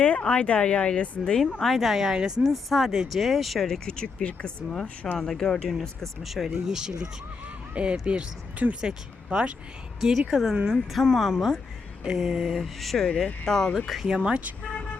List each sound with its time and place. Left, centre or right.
0.0 s speech: centre
1.6 s speech: centre
3.8 s speech: centre
14.3 s speech: centre
14.6 s vehicle: centre